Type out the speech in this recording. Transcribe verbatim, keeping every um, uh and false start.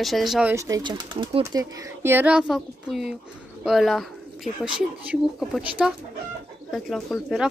Așa deja ești aici, în curte. E Rafa cu puiul ăla ce pășit și cu căpăcita. Stați la acolo pe Rafa.